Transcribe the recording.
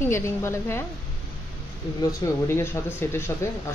Fingering বলে ভাইয়া? এগুলো হচ্ছে ওয়েডিং এর সাথে সেটের সাথে।